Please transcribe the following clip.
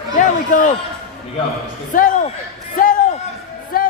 There we go. There we go. Settle, settle, settle.